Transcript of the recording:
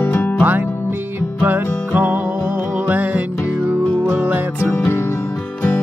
I need but call and you will answer me.